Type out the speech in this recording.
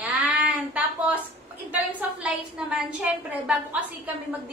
Yan. Tapos, in terms of life naman, syempre, bago kasi kami mag